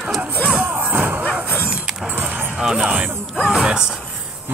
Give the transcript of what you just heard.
Oh no, I missed.